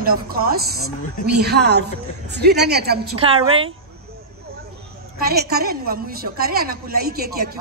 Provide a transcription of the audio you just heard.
And of course, we have, sijui nani atamchukua. Kare. Kare ni wa mwisho. Kare anakula hii keki akiwa.